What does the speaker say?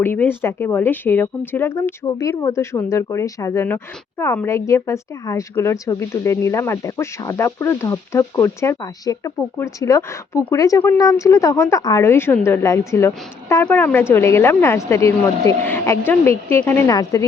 পরিবেশ যাকে বলে সেই রকম ছিল, একদম ছবির মতো সুন্দর করে সাজানো। তো আমরা গিয়ে ফার্স্টে হাঁসগুলোর ছবি তুলে নিলাম। আর দেখো সাদা পুরো ধপধপ করছে, আর পাশে একটা পুকুর ছিল, পুকুরে যখন নামছিল তখন তো আরোই সুন্দর লাগছিল। তারপর আমরা চলে গেলাম নার্সারির মধ্যে। একজন ব্যক্তি এখানে নার্সারি।